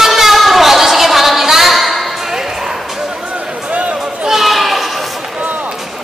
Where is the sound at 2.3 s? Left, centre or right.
Centre.